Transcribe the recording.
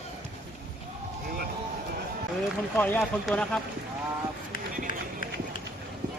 ผมขออนุญาตค้นตัวนะครับ ครับ